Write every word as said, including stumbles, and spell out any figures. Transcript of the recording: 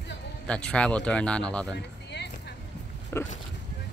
That traveled during nine eleven.